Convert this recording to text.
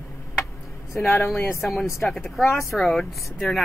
So not only is someone stuck at the crossroads, they're not